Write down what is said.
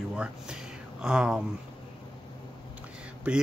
You are. But